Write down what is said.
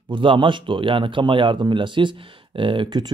Burada amaç da o. Yani kama yardımıyla siz kötü